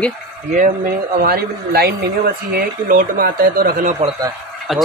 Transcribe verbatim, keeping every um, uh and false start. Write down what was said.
ये मैं हमारी लाइन नहीं है, बस ये है कि लोट में आता है तो रखना पड़ता है। अच्छा।